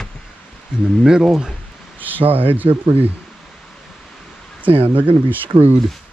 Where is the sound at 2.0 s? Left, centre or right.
Right.